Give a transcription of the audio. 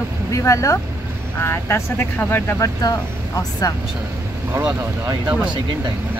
খুবই ভালো, আর তার সাথে খাবার দাবার তো অসাম, ঘরোয়া খাবার দাবার। আর এটা আমার সেকেন্ড টাইম, মানে।